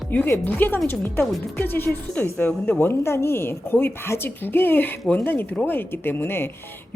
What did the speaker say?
이게 무게감이 좀 있다고 느껴지실 수도 있어요. 근데 원단이 거의 바지 두 개의 원단이 들어가 있기 때문에.